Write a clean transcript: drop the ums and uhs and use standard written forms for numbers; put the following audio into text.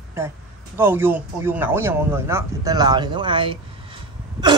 Đây, có ô vuông nổi nha mọi người. Nó thì TL thì nếu ai.